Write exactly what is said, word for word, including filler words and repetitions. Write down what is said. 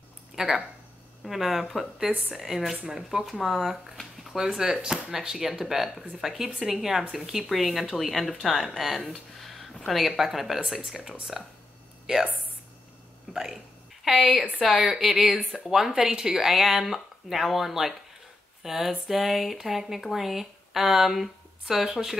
Okay, I'm gonna put this in as my bookmark, close it, and actually get into bed, because if I keep sitting here, I'm just gonna keep reading until the end of time, and I'm trying to get back on a better sleep schedule, so yes, bye. Hey, so it is one thirty-two A M now on like Thursday, technically. Um, so I just want you